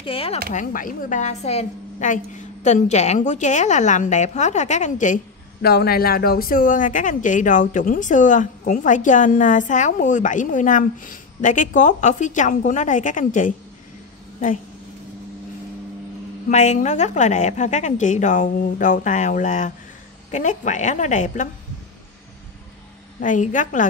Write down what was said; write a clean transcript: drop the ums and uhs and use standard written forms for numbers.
Ché là khoảng 73 cm. Đây, tình trạng của ché là lành đẹp hết ha các anh chị. Đồ này là đồ xưa nha các anh chị, đồ chuẩn xưa, cũng phải trên 60 70 năm. Đây cái cốt ở phía trong của nó đây các anh chị. Đây. Men nó rất là đẹp ha các anh chị, đồ tàu là cái nét vẽ nó đẹp lắm. Đây rất là.